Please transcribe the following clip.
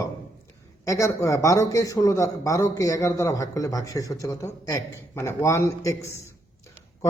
12কে 16 দ্বারা, 12কে 11 দ্বারা ভাগ করলে ভাগশেষ হচ্ছে কত? 1, মানে 1x।